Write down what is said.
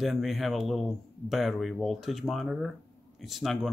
Then we have a little battery voltage monitor. It's not going